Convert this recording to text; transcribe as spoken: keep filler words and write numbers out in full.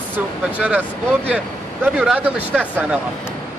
Su večeras ovdje da bi uradili šta, Sanela?